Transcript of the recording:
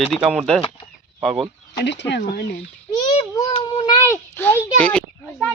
এটি কামড় দেয় পাগল। এটা ঠ্যাং হয় না।